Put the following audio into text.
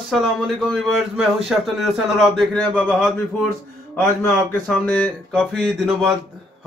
अस्सलाम वालेकुम व्यूअर्स, मैं हूं शेफ तनवीर हसन और आप देख रहे हैं बाबा हाज़मी फूड्स। आज मैं आपके सामने काफ़ी दिनों बाद।